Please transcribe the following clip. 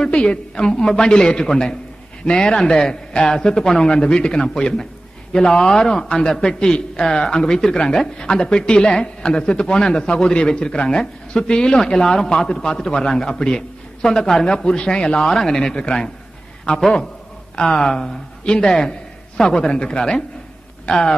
சொல்லிட்டு வண்டியில ஏற்றுக்கொண்டேன். நேரா அந்த செத்து போனவங்க அந்த வீட்டுக்கு நான் போயிருந்தேன். எல்லாரும் அந்த பெட்டி அங்க வைத்திருக்கிறாங்க. அந்த பெட்டியில அந்த செத்து போன அந்த சகோதரியை வச்சிருக்கிறாங்க. சுத்திலும் எல்லாரும் பார்த்துட்டு பார்த்துட்டு வர்றாங்க. அப்படியே சொந்தக்காரங்க, புருஷன் எல்லாரும் அங்க நின்னுட்டு இருக்கிறாங்க. அப்போ இந்த சகோதரன் இருக்கிறாரு.